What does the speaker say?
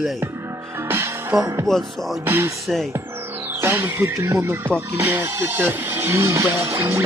Fuck what's all you say. Time to put your motherfucking ass with the new rap and new.